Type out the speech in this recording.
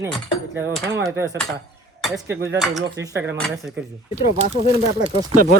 નહીં, એટલે સણવા હોય તો છતાં એસકે ગુજરાતી બ્લોગ્સ ઇન્સ્ટાગ્રામમાં મેસેજ કરજો. મિત્રો, પાછો છે ને ભાઈ આપણે કસ્ત.